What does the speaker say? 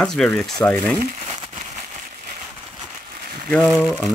That's very exciting. Go.